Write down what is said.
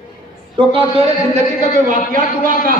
तो कहा तेरे जिंदगी का कोई वाकयात हुआ? का।